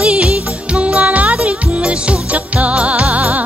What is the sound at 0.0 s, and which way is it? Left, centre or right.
Music, centre.